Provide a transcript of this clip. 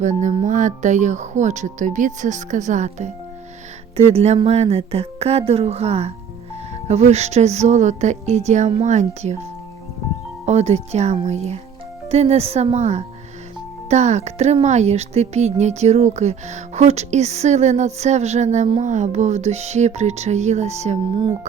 Нема, та я хочу тобі це сказати. Ти для мене така дорога, вище золота і діамантів. О, дитя моє, ти не сама. Так, тримаєш ти підняті руки, хоч і сили на це вже нема, бо в душі причаїлася мука.